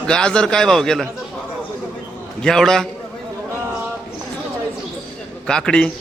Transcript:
गाजर काय भाव गेला? घेवडा, काकडी?